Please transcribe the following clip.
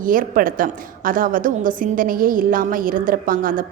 ஏற்படுத்தும். அதாவது உங்கள் சிந்தனையே இல்லாமல் இருந்திருப்பாங்க அந்த.